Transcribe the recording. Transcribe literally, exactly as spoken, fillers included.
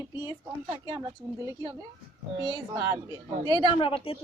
PH কম থাকে, আমরা চুন দিলে কি হবে? পিএইচ বাড়বে। তো এটা আমরা আবার তেঁতুল।